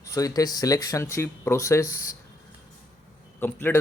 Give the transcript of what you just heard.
So इथे सिलेक्शनची process complete.